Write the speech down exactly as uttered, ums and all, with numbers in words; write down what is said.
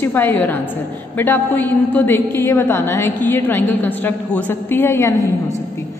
Justify your answer. बेटा आपको इनको देख के ये बताना है कि ये ट्रायंगल कंस्ट्रक्ट हो सकती है या नहीं हो सकती।